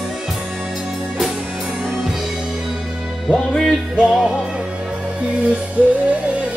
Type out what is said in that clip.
But we thought he was dead.